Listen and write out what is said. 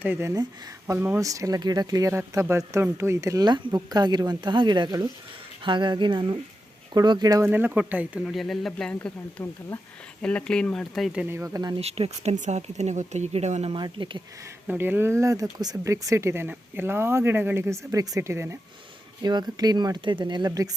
ಇದ್ದೇನೆ. ಆಲ್ಮೋಸ್ಟ್ ಎಲ್ಲ ಗಿಡ ಕ್ಲಿಯರ್ ಆಗ್ತಾ ಬರ್ತಾ ಉಂಟು. ಇದೆಲ್ಲ ಬುಕ್ ಆಗಿರುವಂತಹ ಗಿಡಗಳು. ಹಾಗಾಗಿ ನಾನು ಕೊಡುವ ಗಿಡವನ್ನೆಲ್ಲ ಕೊಟ್ಟಾಯಿತು. ನೋಡಿ, ಅಲ್ಲೆಲ್ಲ ಬ್ಲ್ಯಾಂಕ್ ಕಾಣ್ತಾ ಉಂಟಲ್ಲ, ಎಲ್ಲ ಕ್ಲೀನ್ ಮಾಡ್ತಾ ಇದ್ದೇನೆ ಇವಾಗ. ನಾನು ಎಷ್ಟು ಎಕ್ಸ್ಪೆನ್ಸ್ ಹಾಕಿದ್ದೇನೆ ಗೊತ್ತಾ ಈ ಗಿಡವನ್ನು ಮಾಡಲಿಕ್ಕೆ? ನೋಡಿ, ಎಲ್ಲದಕ್ಕೂ ಸಹ ಬ್ರಿಕ್ಸ್ ಇಟ್ಟಿದ್ದೇನೆ, ಎಲ್ಲ ಗಿಡಗಳಿಗೂ ಸಹ ಬ್ರಿಕ್ಸ್ ಇಟ್ಟಿದ್ದೇನೆ. ಇವಾಗ ಕ್ಲೀನ್ ಮಾಡ್ತಾ ಇದ್ದೇನೆ ಎಲ್ಲ ಬ್ರಿಕ್ಸ್.